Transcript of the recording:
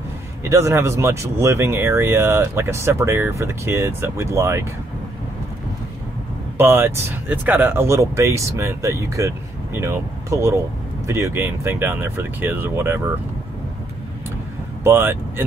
It doesn't have as much living area, like a separate area for the kids that we'd like. But it's got a little basement that you could, you know, put a little video game thing down there for the kids or whatever. But in